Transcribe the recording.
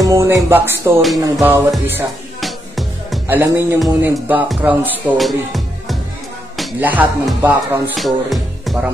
Muna yung backstory ng bawat isa. Alamin nyo muna yung background story. Lahat ng background story para